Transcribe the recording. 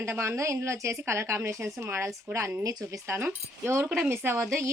ఎంత బాగుందో. ఇందులో వచ్చేసి colour combinations, models కూడా అన్ని చూపిస్తాను. ఎవరు కూడా మిస్ అవ్వద్దు. ఈ